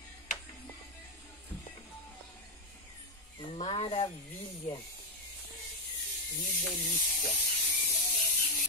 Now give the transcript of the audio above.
Maravilha! Que delícia!